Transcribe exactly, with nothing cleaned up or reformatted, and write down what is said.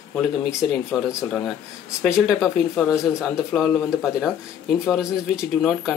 உங்களுக்கு மிக்சட் இன்ஃப்ளாரன்ஸ் சொல்கிறாங்க. Special type of inflorescence, அந்த ஃப்ளவரில் வந்து பார்த்தீங்கன்னா inflorescence which do not.